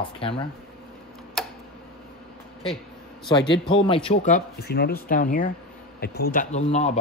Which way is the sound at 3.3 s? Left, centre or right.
Centre.